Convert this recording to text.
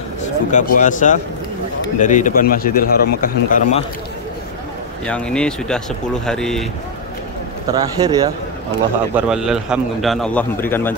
Buka puasa dari depan Masjidil Haram Mekah Al-Mukarramah. Yang ini sudah 10 hari terakhir ya. Allahu Akbar walillahilham. Kemudian Allah memberikan.